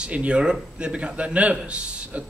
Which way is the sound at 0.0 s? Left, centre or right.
Centre.